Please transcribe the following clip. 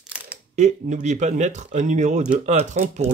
Et n'oubliez pas de mettre un numéro de 1 à 30 pour